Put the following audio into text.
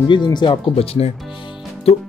जिनसे आपको बचना है। तो।